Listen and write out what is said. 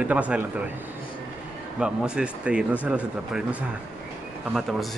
Ahorita más adelante, güey. Vamos a irnos a la central para irnos a Matamoros.